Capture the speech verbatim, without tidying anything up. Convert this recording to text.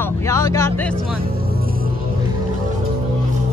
Y'all got this one.